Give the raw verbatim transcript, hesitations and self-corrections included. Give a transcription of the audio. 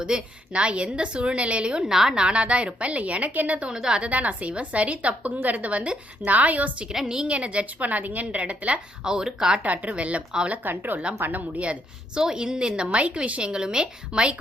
நான் எந்த சூழ்நிலையிலையும் நான் நானாக தான் இருப்பேன். இல்லை எனக்கு என்ன தோணுதோ அதை தான் நான் செய்வேன். சரி தப்புங்கிறது வந்து நான் யோசிச்சுக்கிறேன், நீங்கள் என்ன ஜட்ஜ் பண்ணாதீங்கன்ற இடத்துல அவ ஒரு காட்டாற்று வெள்ளம், அவளை கண்ட்ரோல்லாம் பண்ண முடியாது. ஸோ இந்த இந்த மைக் விஷயங்களுமே மைக்.